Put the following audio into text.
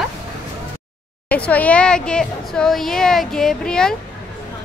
सो ये है गेब्रियल।